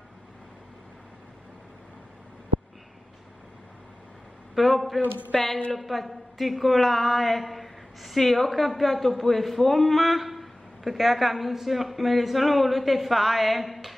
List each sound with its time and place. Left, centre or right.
4.6 s a woman's voice: centre
5.3 s a woman's voice: centre
5.8 s a woman's voice: centre